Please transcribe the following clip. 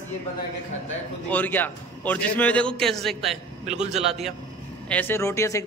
ये बना के खाता है खुद ही। और क्या, और जिसमें भी देखो कैसे सेकता है, बिल्कुल जला दिया। ऐसे रोटियां सेकता।